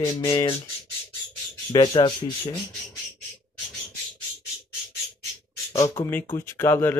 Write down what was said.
Mail बेटा fish है। आंखों में कुछ काला।